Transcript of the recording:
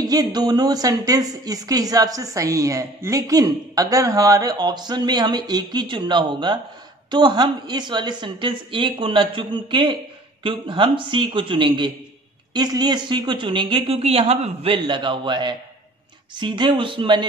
ये दोनों सेंटेंस इसके हिसाब से सही है, लेकिन अगर हमारे ऑप्शन में हमें एक ही चुनना होगा तो हम इस वाले सेंटेंस ए को ना चुन के हम सी को चुनेंगे। इसलिए सी को चुनेंगे क्योंकि यहाँ पे वेल लगा हुआ है। सीधे उस मैंने।